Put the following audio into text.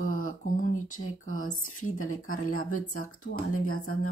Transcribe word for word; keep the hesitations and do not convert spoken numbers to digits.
Comunice că sfidele care le aveți actuale în viața.